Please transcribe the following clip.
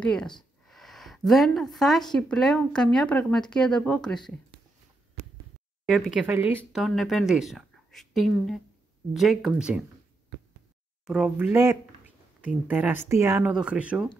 Δεν θα έχει πλέον καμιά πραγματική ανταπόκριση. Ο επικεφαλής των επενδύσεων, Στιν Τζέικομπσεν, προβλέπει την τεραστία άνοδο χρυσού.